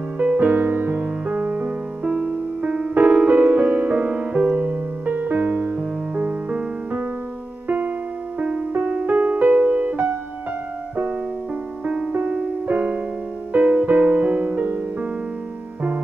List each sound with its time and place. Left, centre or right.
0.2 s music: right
7.6 s keyboard: right
8.4 s music: right
11.8 s music: centre